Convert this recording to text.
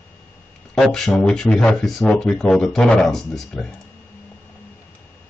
Option which we have is what we call the tolerance display.